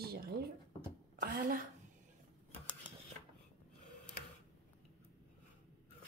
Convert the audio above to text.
J'y arrive. Voilà.